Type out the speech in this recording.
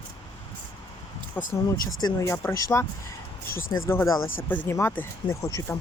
Основну частину я пройшла, щось не здогадалася познімати, не хочу там.